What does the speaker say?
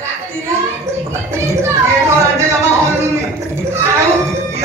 ଏ ତ ରାଜେ ଜମା ହଲୁନି ଆଉ।